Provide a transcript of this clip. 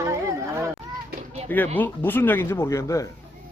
이게 무슨 약인지 모르겠는데.